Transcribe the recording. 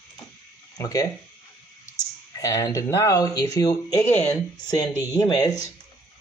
Okay, and now if you again send the image,